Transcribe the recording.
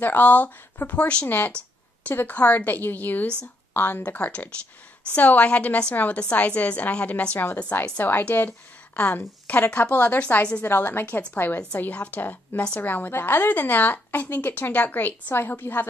They're all proportionate to the card that you use on the cartridge. So I had to mess around with the sizes and I had to mess around with the size. So I did cut a couple other sizes that I'll let my kids play with, so you have to mess around with that. But other than that, I think it turned out great. So I hope you have